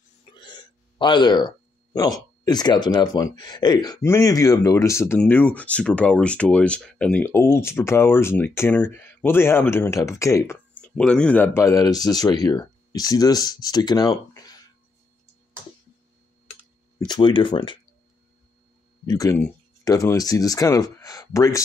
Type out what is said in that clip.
Hi there. Well, it's Captain Have Fun. Hey, many of you have noticed that the new Superpowers toys and the old Superpowers and the Kenner, well, they have a different type of cape. What I mean by that is this right here. You see this sticking out? It's way different. You can definitely see this kind of breaks